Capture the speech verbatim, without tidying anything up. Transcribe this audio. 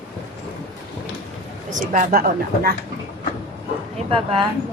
Kasi Baba, o na una. Hey, Baba.